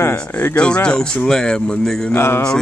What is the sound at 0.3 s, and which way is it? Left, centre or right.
Speech, left.